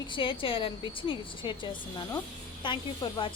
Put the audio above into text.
మీకు షేర్ చేయాలనిపించి నీకు షేర్ చేస్తున్నాను. Thank you for watching.